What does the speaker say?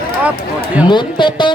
หมุนโตโต